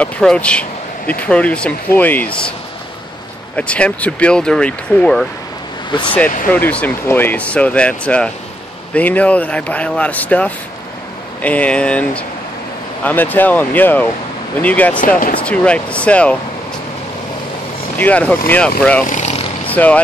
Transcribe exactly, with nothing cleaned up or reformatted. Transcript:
Approach the produce employees. Attempt to build a rapport with said produce employees so that uh, they know that I buy a lot of stuff, and I'm gonna tell them, yo, when you got stuff that's too ripe to sell, you gotta hook me up, bro. So I